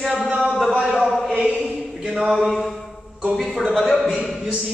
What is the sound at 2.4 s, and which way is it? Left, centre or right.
Mantra, centre.